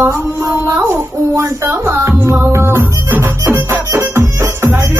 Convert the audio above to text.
అమ్మవా అంటావా అమ్మవా.